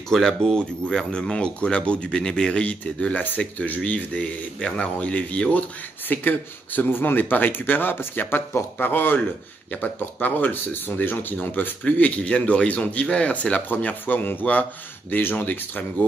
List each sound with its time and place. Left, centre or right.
0.1 s speech: centre; by 9.2 s left
10.2 s speech: left